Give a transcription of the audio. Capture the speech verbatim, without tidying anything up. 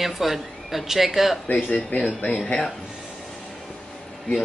In for a checkup? They said if anything happened, you